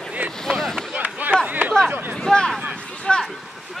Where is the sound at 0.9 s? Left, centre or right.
Right.